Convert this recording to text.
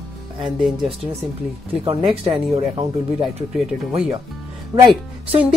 And then just simply click on next and your account will be right created over here, right? So in